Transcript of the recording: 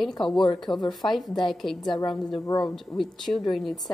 Clinical work over 5 decades around the world with children with